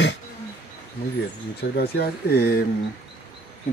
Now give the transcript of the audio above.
Muy bien, muchas gracias.